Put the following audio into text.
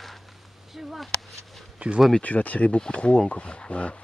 Je vois. Tu le vois, mais tu vas tirer beaucoup trop haut encore. Voilà.